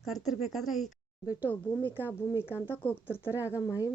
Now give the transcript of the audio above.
ಕರ್ತಿರ್ಬೇಕಾದ್ರೆ ಈ ಬಿಟ್ಟು ಭೂಮಿಕಾ ಭೂಮಿಕಾ ಅಂತ ಕೂಗ್ತಿರ್ತಾರೆ. ಆಗ ಮಹಿಮಾ.